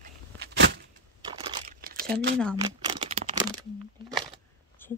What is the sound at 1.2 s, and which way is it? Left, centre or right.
Crumpling, centre.